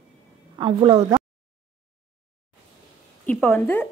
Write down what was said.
அவ்வளவுதான். இப்போ வந்து.